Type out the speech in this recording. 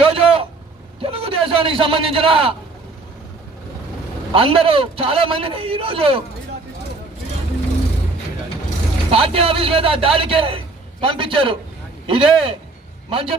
ఈరోజు తెలుగుదేశానికి సంబంధించిన అందరూ చాలా మందిని ఈరోజు పార్టీ ఆఫీస్ మీద దాడికి పంపించారు. ఇదే మంచి.